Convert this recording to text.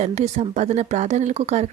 తండ్రి సంపాదన ప్రాధాన్యతకు కారకుడు.